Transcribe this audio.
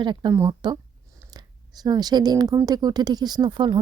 একটা মুহূর্ত। সো সেদিন ঘুম থেকে উঠে দেখি স্নোফল।